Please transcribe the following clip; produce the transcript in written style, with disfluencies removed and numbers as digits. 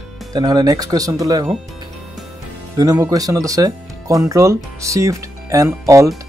তেনেহ'লে নেক্সট কুৱেশ্যনটোলৈ আহোঁ। 2 নম্বৰ কুৱেশ্যনত আছে control, shift and alt.